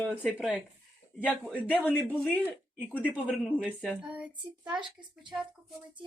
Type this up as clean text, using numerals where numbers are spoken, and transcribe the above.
Цей проект. Де вони були і куди повернулися? Ці пташки спочатку полетіли.